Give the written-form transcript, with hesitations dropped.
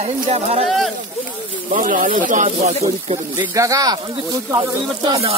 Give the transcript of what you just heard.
हिंद जय भारत। दिग्गा का।